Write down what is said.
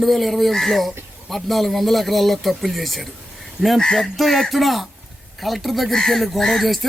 2021లో 1400 ఎకరాల్లో తప్పులు చేశారు. మేము పెద్ద ఎత్తున కలెక్టర్ దగ్గరికి వెళ్ళి గొడవ చేస్తే.